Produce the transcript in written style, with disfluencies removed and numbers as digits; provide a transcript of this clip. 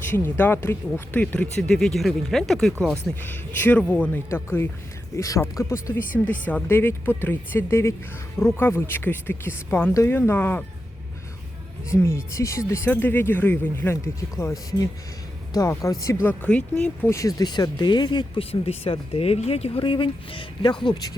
Чи ні? Да, ух ти, 39 гривень. Глянь, такий класний, червоний такий. І шапки по 189, по 39, рукавички ось такі з пандою на змійці 69 гривень. Гляньте, які класні. Так, а ці блакитні по 69, по 79 гривень. Для хлопчиків.